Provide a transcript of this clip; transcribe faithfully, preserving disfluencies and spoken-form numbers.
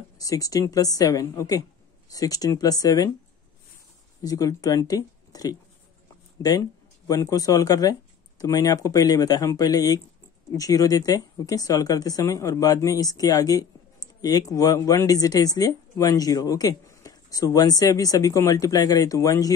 Sixteen plus seven, okay, sixteen plus seven is equal twenty three. Then one को solve कर रहे हैं, तो मैंने आपको पहले ही बताया, हम पहले एक जीरो देते हैं, ओके, सॉल्व करते समय, और बाद में इसके आगे एक वन डिजिट है इसलिए one zero, okay. So one से अभी सभी को मल्टीप्लाई करें तो वन जीरो।